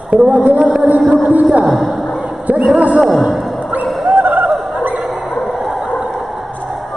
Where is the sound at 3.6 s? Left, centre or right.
Right.